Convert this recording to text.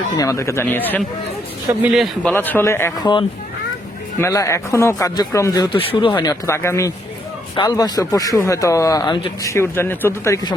তিনি আমাদেরকে জানিয়েছেন। সব মিলিয়ে বলা চলে এখন মেলা এখনো কার্যক্রম যেহেতু শুরু হয়নি, অর্থাৎ আগামী কাল বা পরশু হয়তো, আমি শিওর জানি 14 তারিখে।